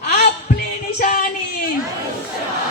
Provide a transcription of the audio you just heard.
आपली निशाणी.